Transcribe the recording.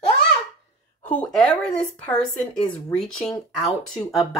Whoever this person is reaching out to about